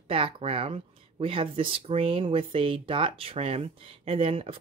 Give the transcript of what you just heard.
background. We have this green with a dot trim, and then of